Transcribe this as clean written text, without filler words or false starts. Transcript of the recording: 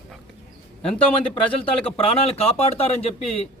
ఎంతోమంది ప్రజల తాలూకా ప్రాణాలు కాపాడుతారని చెప్పి.